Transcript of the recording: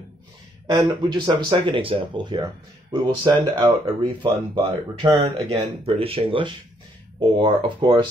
And we just have a second example here. We will send out a refund by return, again, British English, or of course,